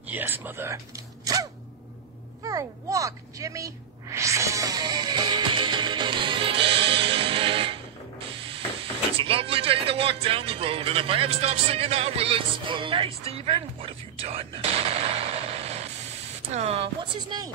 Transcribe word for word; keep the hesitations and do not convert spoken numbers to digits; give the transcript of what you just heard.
Yes, Mother. For a walk, Jimmy. It's a lovely day to walk down the road, and if I ever stop singing, I will explode. Hey, Steven! What have you done? Oh, what's his name?